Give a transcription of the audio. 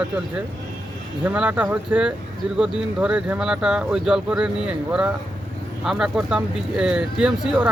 চলছে। ঝামেলাটা হচ্ছে দীর্ঘদিন ধরে ঝামেলাটা ওই জল করে নিয়ে ওরা, আমরা করতাম টিএমসি, ওরা।